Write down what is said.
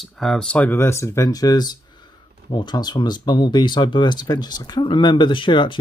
Cyberverse Adventures, or Transformers Bumblebee Cyberverse Adventures. I can't remember the show actually.